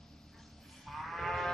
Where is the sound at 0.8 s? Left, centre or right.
Centre.